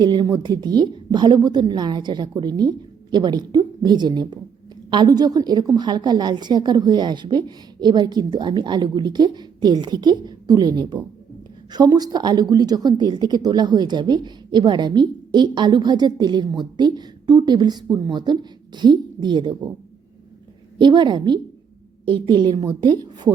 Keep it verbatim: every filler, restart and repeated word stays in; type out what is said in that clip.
তেলের মধ্যে দিয়ে ভালো মতন নাড়াচাড়া করে নিয়ে এবার একটু ভেজে নেব। আলু যখন এরকম হালকা লালচে আকার হয়ে আসবে, এবার কিন্তু আমি আলুগুলিকে তেল থেকে তুলে নেব। সমস্ত আলুগুলি যখন তেল থেকে তোলা হয়ে যাবে, এবার আমি এই আলু ভাজার তেলের মধ্যে two table spoon মতন ঘি দিয়ে দেব। এবার আমি এই তেলের মধ্যে।